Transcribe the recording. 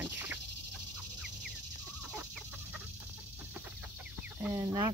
And